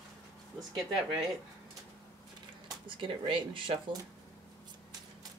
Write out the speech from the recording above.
Let's get that right. Let's get it right and shuffle.